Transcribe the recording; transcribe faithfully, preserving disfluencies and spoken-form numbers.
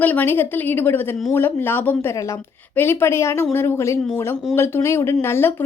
உங்கள் வணிகத்தில் ஈடுபடுவதன் மூலம் லாபம் பெறலாம். வெளிப்படையான உணர்வுகளின் மூலம் உங்கள் துணையுடன் நல்ல.